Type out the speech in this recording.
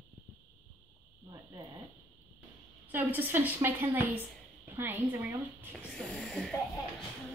Like that. So we just finished making these planes and we're going to test them.